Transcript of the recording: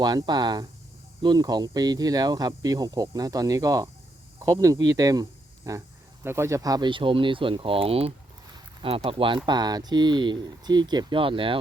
หวานป่า รุ่นของปีที่แล้วครับ ปี 66 นะ ตอนนี้ก็ ครบ 1 ปีเต็มนะแล้วก็จะพาไปชมในส่วนของ ผักหวานป่าที่เก็บยอดแล้ว